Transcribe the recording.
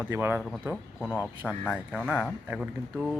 বাড়ার মতো কোনো অপশান নাই, কেননা এখন কিন্তু।